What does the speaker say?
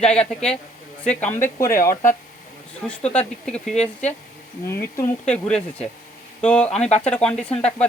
জায়গা থেকে সে কামব্যাক করে, অর্থাৎ সুস্থতার দিক থেকে ফিরে এসেছে, মৃত্যুর মুখ থেকে ঘুরে এসেছে। তো আমি বাচ্চাটার কন্ডিশনটা একবার।